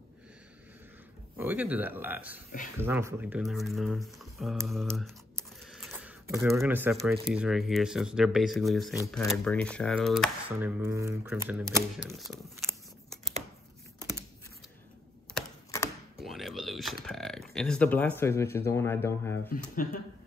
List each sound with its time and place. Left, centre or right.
1.4 s speech: centre
15.3 s typing: centre
19.7 s speech: left